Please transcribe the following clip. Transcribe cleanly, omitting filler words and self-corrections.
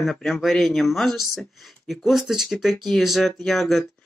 Прям вареньем мажешься. И косточки такие же от ягод.